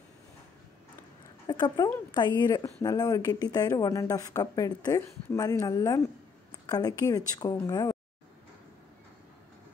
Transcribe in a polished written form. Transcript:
அதுக்கப்புறம் தயிர், நல்லா ஒரு கெட்டி தயிர் 1.5 கப் எடுத்து இது மாதிரி நல்லா கலக்கி வச்சுக்கோங்க.